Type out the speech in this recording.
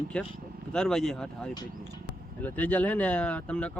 છે, તરવાઈ જાય હાથ હારી પેટની. એટલે તેજલ હે ને તમને.